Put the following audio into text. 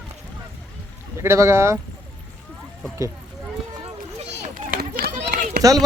इकडे बघा. ओके, चल.